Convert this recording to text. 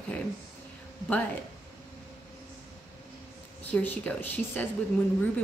Okay, but here she goes. She says when Ruben